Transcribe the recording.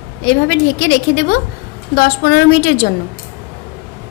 এইভাবে ঢেকে রেখে দেব 10-15 মিনিটের জন্য।